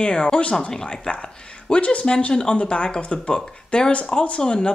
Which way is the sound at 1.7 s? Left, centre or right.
Left.